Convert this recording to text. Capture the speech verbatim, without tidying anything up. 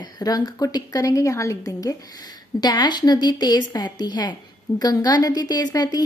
रंग को टिक करेंगे, यहाँ लिख देंगे। डैश नदी तेज बहती है, गंगा नदी तेज बहती।